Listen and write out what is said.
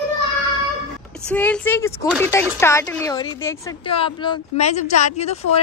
सुहेल से एक स्कूटी तक स्टार्ट नहीं हो रही, देख सकते हो आप लोग। मैं जब जाती हूँ तो 4।